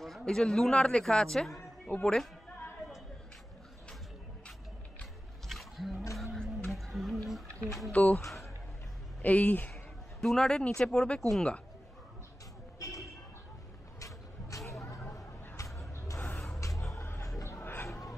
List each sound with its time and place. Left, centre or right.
0.2 s a man's voice: centre
1.9 s speech: centre
5.5 s roaring cats: centre
6.5 s a sound: centre
7.9 s speech: left
9.2 s speech: left
10.2 s a man's voice: centre
12.7 s a sound: left
13.9 s vehicle: left
14.7 s a sound: left
17.0 s music: left